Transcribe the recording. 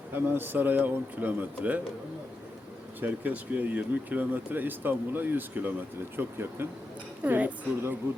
Hemen Saray'a 10 kilometre, Çerkezköy'e 20 kilometre, İstanbul'a 100 kilometre. Çok yakın. Evet. Gelip burada bu